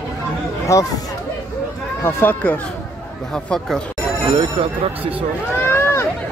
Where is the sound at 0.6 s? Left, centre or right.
Left.